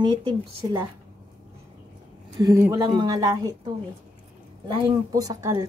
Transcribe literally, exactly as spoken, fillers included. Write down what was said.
Native sila. Walang mga lahi to eh. Lahing pusakal.